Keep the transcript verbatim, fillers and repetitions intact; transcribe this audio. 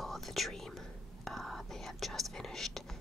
The Dream. Uh, they have just finished.